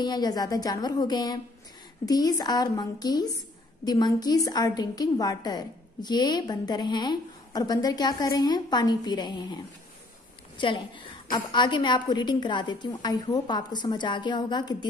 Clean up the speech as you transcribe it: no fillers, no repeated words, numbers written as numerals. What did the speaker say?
हैं या ज्यादा जानवर हो गए हैं। These are monkeys, the monkeys are drinking water. ये बंदर हैं और बंदर क्या कर रहे हैं? पानी पी रहे हैं। चलें, अब आगे मैं आपको रीडिंग करा देती हूँ। I hope आपको समझ आ गया होगा कि।